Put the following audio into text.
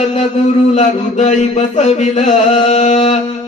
न गुरुला हृदय बसविलं.